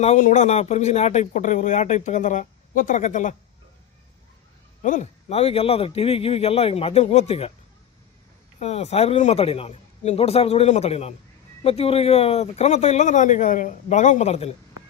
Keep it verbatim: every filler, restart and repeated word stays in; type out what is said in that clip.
ನಾವು ನೋಡೋಣ, ಪರ್ಮಿಷನ್ ಯಾವ ಟೈಪ್ ಕೊಟ್ರೆ ಇವರು, ಯಾವ ಟೈಪ್ ತಗೊಂಡಾರ ಗೊತ್ತಾಕತ್ತಲ್ಲ, ಹೌದಲ್ಲ? ನಾವೀಗೆಲ್ಲ ಅದು ಟಿ ವಿ ಗಿವಿಗೆಲ್ಲ ಈಗ ಮಾಧ್ಯಮಕ್ಕೆ ಗೊತ್ತೀಗ. ಸಾಹೇಬ್ರಿಗೂ ಮಾತಾಡಿ ನಾನು, ನಿಮ್ಮ ದೊಡ್ಡ ಸಾಹೇಬ್ರ ಜೋಡಿನೂ ಮಾತಾಡಿ ನಾನು. ಮತ್ತು ಇವ್ರಿಗೆ ಕ್ರಮ ತಗಿಲ್ಲ ಅಂದ್ರೆ ನಾನೀಗ ಬೆಳಗಾವಿಗೆ ಮಾತಾಡ್ತೀನಿ.